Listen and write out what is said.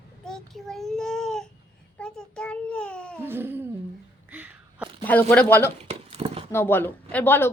ভালো করে বলো না, বলো, এ বলো।